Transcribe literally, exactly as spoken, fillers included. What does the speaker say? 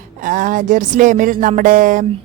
ആ, ജെറുസലേമിൽ നമ്മുടെ.